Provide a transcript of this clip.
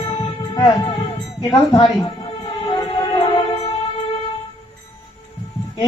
হ্যাঁ, এটা তো ধাড়ি।